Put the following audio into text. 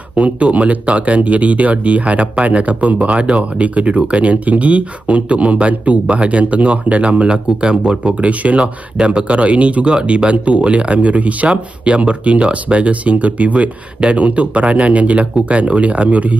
Untuk meletakkan diri dia di hadapan ataupun berada di kedudukan yang tinggi untuk membantu bahagian tengah dalam melakukan ball progression lah. Dan perkara ini juga dibantu oleh Amirul Hisham yang bertindak sebagai single pivot. Dan untuk peranan yang dilakukan oleh Amirul